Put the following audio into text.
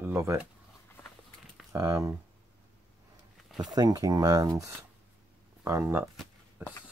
Love it. The Thinking Man's Bandnut. This